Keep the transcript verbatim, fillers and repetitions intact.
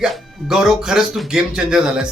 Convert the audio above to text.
गौरव, खरंच तू game changer झालायस.